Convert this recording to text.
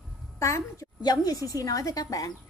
8, giống như CC nói với các bạn.